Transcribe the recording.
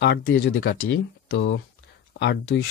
8 দিয়ে যদি কাটি তো 8 2।